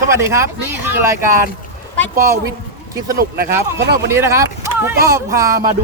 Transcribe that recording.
สวัสดีครับ นี่คือรายการครูป้อวิทย์คิดสนุกนะครับสำหรับวันนี้นะครับครูป้อพามาดู